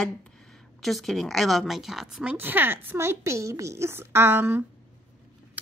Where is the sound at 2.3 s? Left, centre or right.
Right.